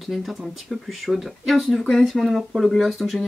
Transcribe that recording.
Donner une teinte un petit peu plus chaude. Et ensuite vous connaissez mon amour pour le gloss, donc je vais venir